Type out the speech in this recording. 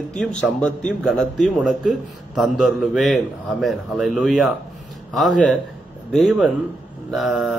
சம்பத்தையும் கனத்தையும் உனக்கு தந்தருளுவேன். ஆமென், ஹல்லேலூயா. ஆக தேவன்